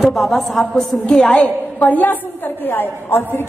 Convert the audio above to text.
तो बाबा साहब को सुन के आए, बढ़िया सुन करके आए और फिर।